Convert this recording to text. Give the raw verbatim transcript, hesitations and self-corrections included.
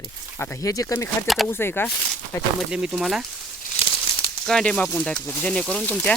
आता हे जे कमी खर्चाचा ऊस आहे का, त्याच्यामधले मी तुम्हाला कांडे मापून दाखवतो, जेणेकरून तुमच्या.